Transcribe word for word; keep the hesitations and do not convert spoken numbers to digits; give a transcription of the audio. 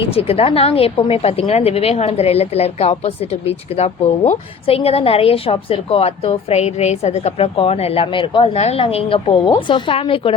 பீச்சுக்கு தான். நாங்கள் எப்போவுமே பார்த்தீங்கன்னா இந்த விவேகானந்தர் இல்லத்தில் இருக்க ஆப்போசிட் பீச்சுக்கு தான் போவோம். ஸோ இங்கே தான் நிறைய ஷாப்ஸ் இருக்கும். அத்தோ, ஃப்ரைட் ரைஸ், அதுக்கப்புறம் கார்ன் எல்லாமே இருக்கும். அதனால நாங்கள் இங்கே போவோம். ஸோ ஃபேமிலி கூட.